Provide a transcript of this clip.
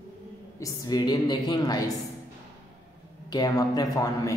इस वीडियो में देखेंगे गाइस कि हम अपने फ़ोन में।